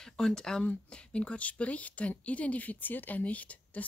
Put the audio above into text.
Und wenn Gott spricht, dann identifiziert er nicht das